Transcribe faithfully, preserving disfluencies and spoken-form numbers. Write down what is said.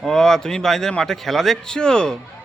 ও, তুমি বাইরের মাঠে খেলা দেখছো?